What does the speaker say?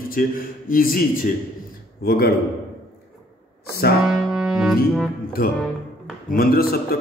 છે, ઇઝી છે વગાડવું. સા ની ધ મંદ્ર સપ્તક.